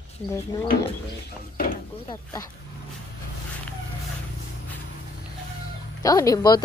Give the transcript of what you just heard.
Để nuôi vậy. Cú ta ta. Đó điểm bộ.